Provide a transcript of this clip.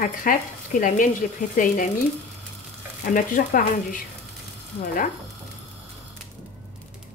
À crêpes, parce que la mienne, je l'ai prêtée à une amie. Elle me l'a toujours pas rendue. Voilà.